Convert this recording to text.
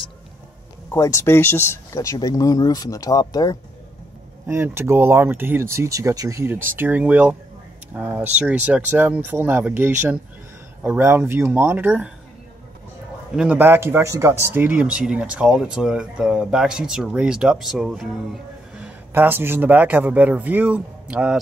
Quite spacious. Got your big moonroof in the top there. And to go along with the heated seats, you got your heated steering wheel, Sirius XM, full navigation, a round view monitor. And in the back, you've actually got stadium seating, it's called. The back seats are raised up so the passengers in the back have a better view.